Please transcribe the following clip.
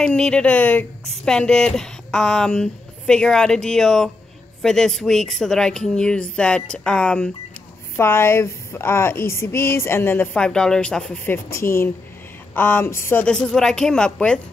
I needed to spend it, figure out a deal for this week so that I can use that 5 ECBs and then the $5 off of 15. So this is what I came up with.